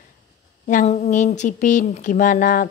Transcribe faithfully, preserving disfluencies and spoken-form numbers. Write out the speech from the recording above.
Yang ngincipin gimana.